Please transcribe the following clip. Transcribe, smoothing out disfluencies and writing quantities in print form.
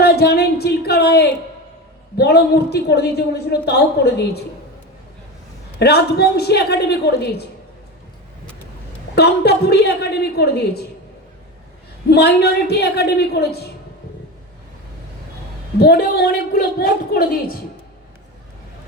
জানেন চিল্কা রায়ের বড় মূর্তি করে দিতে বলেছিল, তাও করে দিয়েছি। রাজবংশী একাডেমি করে দিয়েছি, কামতাপুরী একাডেমি করে দিয়েছি, মাইনরিটি একাডেমি করেছি, বোর্ডেও অনেকগুলো বোর্ড করে দিয়েছি।